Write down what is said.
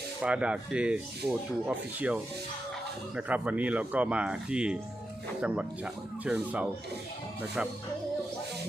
ปาดาเกโอทู Official นะครับ วันนี้เราก็มาที่ จังหวัดฉะเชิงเทรา นะครับ